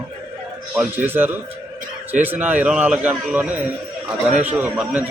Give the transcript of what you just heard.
వాళ్ళు చేశారు. చేసిన 24 గంటల్లోనే ఆ గణేష్ మరణించడం.